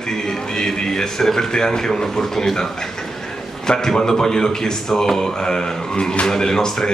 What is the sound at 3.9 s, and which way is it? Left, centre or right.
A man's voice, centre.